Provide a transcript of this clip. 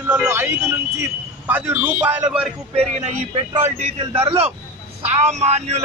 5 నుంచి 10 రూపాయల వరకు పెరిగిన ఈ పెట్రోల్ డీజిల్ ధరలు సామాన్యుల.